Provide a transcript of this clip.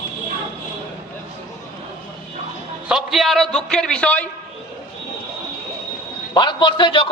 সবচেয়ে আরো দুঃখের বিষয়, ভারতবর্ষে যখন